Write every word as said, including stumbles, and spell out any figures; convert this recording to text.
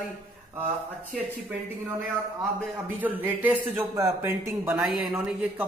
अच्छी अच्छी पेंटिंग इन्होंने, और आप अभी जो लेटेस्ट जो पेंटिंग बनाई है इन्होंने, ये कब?